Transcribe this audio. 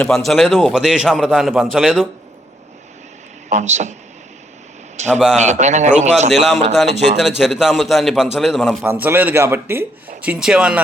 పంచలేదు, ఉపదేశామృతాన్ని పంచలేదు. అవును సార్. ప్రభుపాద లీలామృతాన్ని, చైతన్య చరితామృతాన్ని పంచలేదు. మనం పంచలేదు కాబట్టి చించేవాడిని.